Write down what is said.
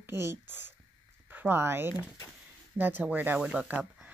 Gates Pride. That's a word I would look up.